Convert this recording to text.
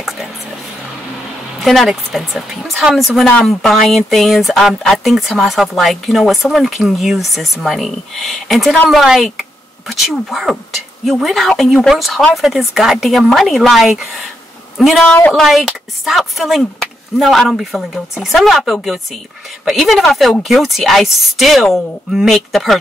Expensive. They're not expensive, people. Sometimes when I'm buying things, I think to myself, like, you know what, someone can use this money. And then I'm like, but you worked. You went out and you worked hard for this goddamn money. Like, you know, like, stop feeling, no, I don't be feeling guilty. Sometimes I feel guilty. But even if I feel guilty, I still make the purchase.